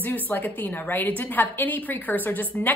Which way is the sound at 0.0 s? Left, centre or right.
Left.